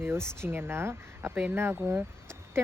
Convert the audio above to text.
யோசிச்சிங்கன்னா அப்போ என்ன ஆகும்?